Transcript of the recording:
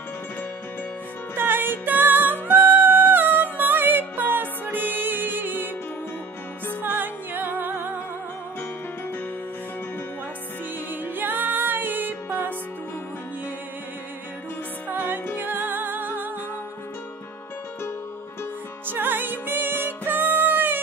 Tayta mamaypas ripusqaña, wasillaypas tuñirusqaña. Chaymi.